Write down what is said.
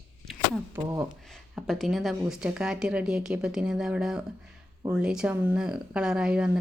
അപ്പോൾ അപ്പത്തിന് ഇതാ ബൂസ്റ്റൊക്കെ ആറ്റി റെഡിയാക്കിയപ്പത്തിന് ഇതാ അവിടെ ഉള്ളി ചുമന്ന് കളറായി.